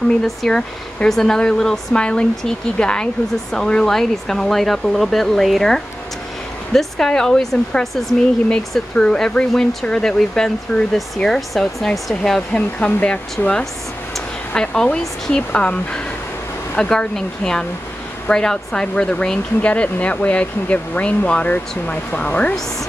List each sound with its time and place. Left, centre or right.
0.2 s speech: centre